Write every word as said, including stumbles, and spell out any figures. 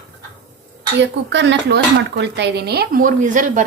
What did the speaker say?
ಈಗ ಕುಕ್ಕರ್ನ ಕ್ಲೋಸ್ ಮಾಡ್ಕೊಳ್ತಾ ಇದ್ದೀನಿ. ಮೂರು ವಿಸಲ್.